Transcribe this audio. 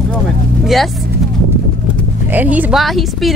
Yes. And while he's speeding.